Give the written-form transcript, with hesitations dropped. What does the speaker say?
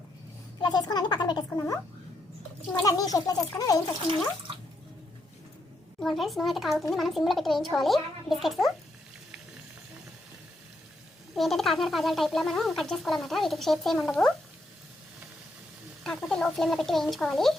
ఇలా చేసుకుని అన్ని పక్కన పెట్టేసుకున్నాము. ఇంకోటి అన్ని షేప్లో చేసుకుని వేయించేసుకున్నాము. ఇంకోటి ఫ్రెండ్స్, నూనె అయితే కాగుతుంది. మనం సిమ్లో పెట్టి వేయించుకోవాలి బిస్కెట్స్. ఏంటంటే కాకినాడ కాజాల టైప్లో మనం కట్ చేసుకోవాలన్నమాట. వీటికి షేప్స్ ఏమి ఉండవు, కాకపోతే లో ఫ్లేమ్లో పెట్టి వేయించుకోవాలి.